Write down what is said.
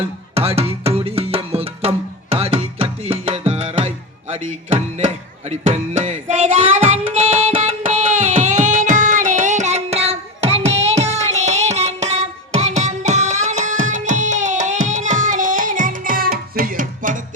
அடி கூடிய மொத்தம் அடி கட்டியதாராய் அடி கண்ணே அடி பெண்ணே. செய்தா தன்னே நன்னே நானே நன்னாம் தன்னே நானே நன்னாம் நன்னம் தானே நானே நன்னாம். செய்ய படத்தை.